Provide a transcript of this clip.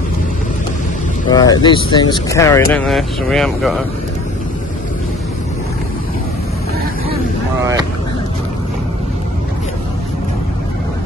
Right, these things carry, don't they? So we haven't got a... Right.